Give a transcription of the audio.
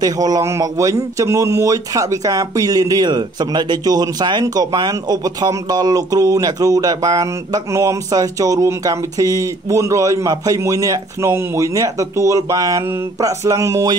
ទេសហូឡង់មកវិញចំនួនមួយថវិកា2លានរៀល។ សម្ដេចតេជោហ៊ុនសែនក៏បានឧបត្ថម្ភដល់លោកគ្រូអ្នកគ្រូដែលបានដឹកនាំសិស្សចូលរួមកម្មវិធី421នាក់ ក្នុងមួយនាក់ទទួលបានប្រាក់ស្លឹង